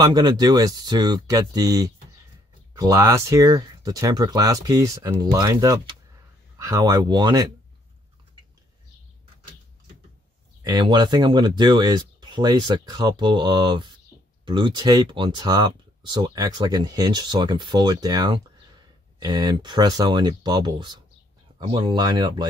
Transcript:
I'm gonna do is to get the glass here, the tempered glass piece, and lined up how I want it. And what I think I'm gonna do is place a couple of blue tape on top so it acts like a hinge, so I can fold it down and press out any bubbles. I'm gonna line it up like